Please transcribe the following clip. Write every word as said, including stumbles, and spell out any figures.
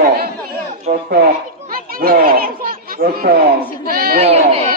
Kosong, dua, kosong, dua.